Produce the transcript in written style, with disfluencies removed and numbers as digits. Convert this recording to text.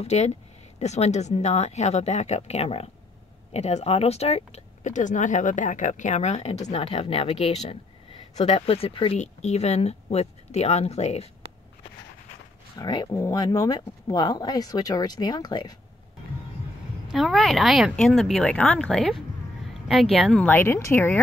Did. This one does not have a backup camera. It has auto start, but does not have a backup camera and does not have navigation. So that puts it pretty even with the Enclave. All right, one moment while I switch over to the Enclave. All right, I am in the Buick Enclave. Again, light interior.